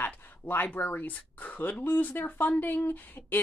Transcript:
Libraries could lose their funding.